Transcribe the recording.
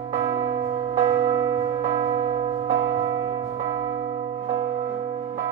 (no speech)